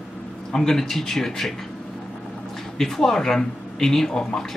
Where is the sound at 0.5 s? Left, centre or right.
Centre.